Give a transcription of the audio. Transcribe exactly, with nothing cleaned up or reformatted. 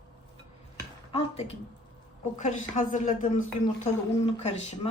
Alttaki o karış hazırladığımız yumurtalı unlu karışımı.